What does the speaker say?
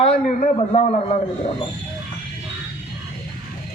हा निर्णय बदलावा लागणार मित्रांनो.